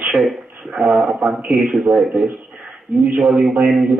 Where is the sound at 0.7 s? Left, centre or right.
Centre.